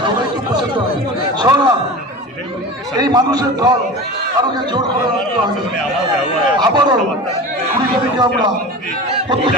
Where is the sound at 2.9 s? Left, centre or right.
Centre.